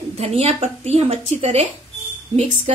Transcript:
धनिया पत्ती हम अच्छी तरह मिक्स कर।